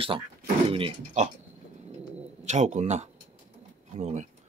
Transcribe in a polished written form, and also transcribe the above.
したん急に。あ、チャオくんな。ごめんごめん。